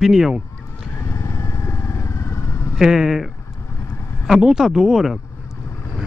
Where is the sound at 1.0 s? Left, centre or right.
Left.